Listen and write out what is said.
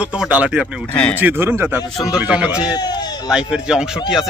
তোমার ডালাটি আপনি উঁচিয়ে ধরুন যাতে আপনি সুন্দরতম যে লাইফের যে অংশটি আছে।